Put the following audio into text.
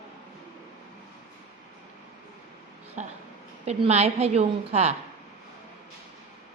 ค่ะ เป็นไม้พยุงค่ะ